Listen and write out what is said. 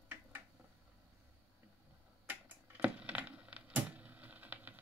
(no speech)